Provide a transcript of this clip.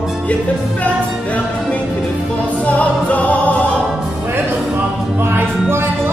You can bet they'll be making it for some dough. When the farmer buys wine.